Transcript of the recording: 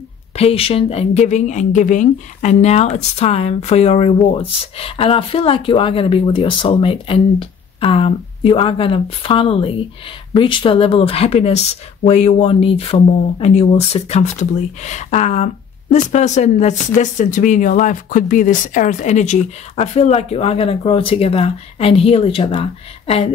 patient and giving and giving, and now it's time for your rewards. And I feel like you are going to be with your soulmate, and you are going to finally reach the level of happiness where you won't need for more and you will sit comfortably. This person that's destined to be in your life could be this earth energy. I feel like you are going to grow together and heal each other. And